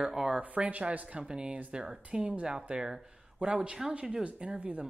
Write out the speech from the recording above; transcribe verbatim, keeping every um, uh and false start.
There are franchise companies, there are teams out there. What I would challenge you to do is interview them.